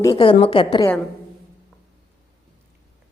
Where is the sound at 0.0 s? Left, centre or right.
Centre.